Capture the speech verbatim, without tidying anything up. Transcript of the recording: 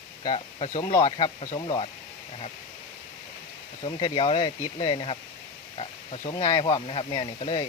ก็ผสมหลอดครับผสมหลอดนะครับ ผสมเทเดียวเลยติดเลยนะครับ ก็ผสมง่ายพร้อมนะครับแม่นี่ก็เลย